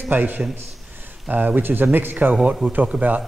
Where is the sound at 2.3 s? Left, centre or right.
Right.